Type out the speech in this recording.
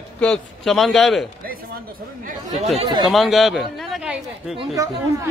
सामान गायब है? अच्छा, सामान गायब है। ठीक।